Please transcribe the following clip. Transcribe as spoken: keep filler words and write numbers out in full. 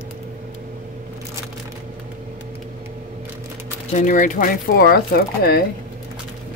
January twenty-fourth, okay.